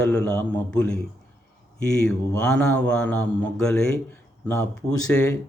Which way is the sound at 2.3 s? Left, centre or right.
Centre.